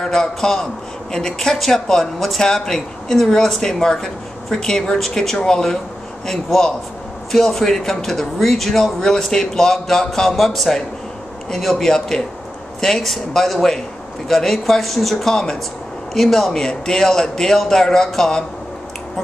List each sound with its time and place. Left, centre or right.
0.0 s speech: centre